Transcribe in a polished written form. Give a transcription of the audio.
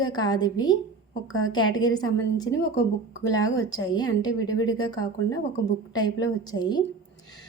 కాదు ఇవి, ఒక కేటగిరీ సంబంధించిన ఒక బుక్ లాగా వచ్చాయి. అంటే విడివిడిగా కాకుండా ఒక బుక్ టైప్లో వచ్చాయి.